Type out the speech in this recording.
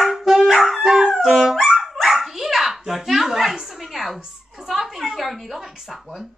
Tequila. Tequila. Now play something else, because I think he only likes that one.